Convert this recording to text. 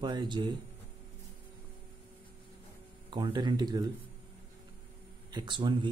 Pi j contour integral x1v.